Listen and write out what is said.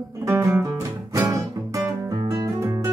(no speech)